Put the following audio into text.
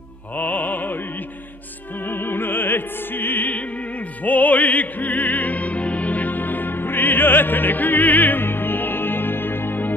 Hai, spuneți-mi voi gânduri, prietene gânduri.